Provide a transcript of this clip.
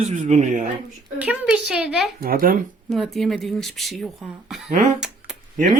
Biz bunu ya. Kim pişirdi? Adam. Murat, yemediğin hiçbir şey yok ha. Hı? Yemin.